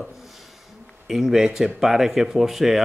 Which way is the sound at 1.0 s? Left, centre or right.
Centre.